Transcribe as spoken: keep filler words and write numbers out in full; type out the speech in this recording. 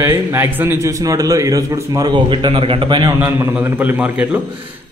Maximum నేను చూసిన వాటిలో ఈ రోజు కూడా సుమారుగా ఒకటిన్నర గంట పైనే ఉన్నాను మన మదనపల్లి మార్కెట్లో.